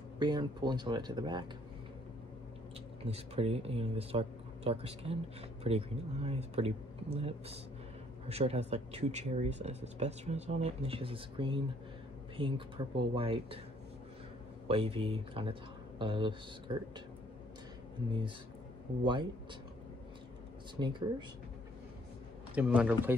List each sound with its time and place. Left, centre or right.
0.2 s speech: centre
3.1 s speech: right
14.7 s speech: right
18.9 s speech: centre
20.8 s speech: centre
22.6 s speech: centre